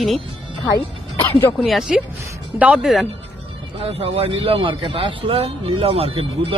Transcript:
কিনি, খাই যখনই আসি। দাওয়াত দিয়ে দেন। আপনারা সবাই নীলা মার্কেট আসলে নীলা মার্কেট।